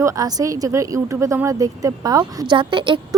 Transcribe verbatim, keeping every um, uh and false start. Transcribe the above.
আসে, যেগুলো ইউটিউবে তোমরা দেখতে পাও, যাতে একটু।